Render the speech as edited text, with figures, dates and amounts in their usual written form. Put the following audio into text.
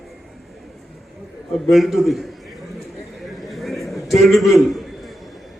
ఆ బెల్ట్ది, ట్రెడ్మిల్.